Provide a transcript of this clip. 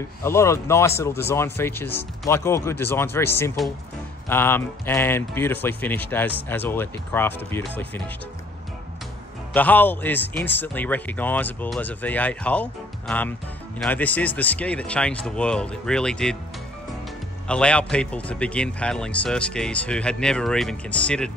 A lot of nice little design features, like all good designs, very simple and beautifully finished, as all Epicraft are beautifully finished. The hull is instantly recognisable as a V8 hull. You know, this is the ski that changed the world. It really did allow people to begin paddling surf skis who had never even considered